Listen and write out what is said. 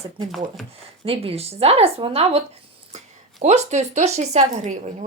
не більше. Зараз вона от коштує 160 гривень.